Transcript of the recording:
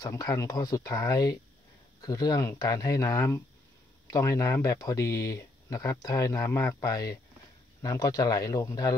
สำคัญข้อสุดท้าย คือเรื่องการให้น้ำ ต้องให้น้ำแบบพอดีนะครับถ้าให้น้ำมากไป น้ำก็จะไหลลงด้าน